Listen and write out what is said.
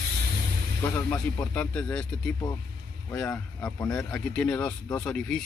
Cosas más importantes de este tipo. Voy a poner, aquí tiene dos orificios.